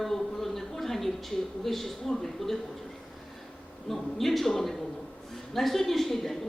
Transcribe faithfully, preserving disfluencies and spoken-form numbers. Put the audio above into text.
Правоохоронних органів чи у вищі служби, куди хочеш. Ну, нічого не було. На сьогоднішній день.